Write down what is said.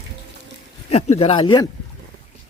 જરા આલીએ ને.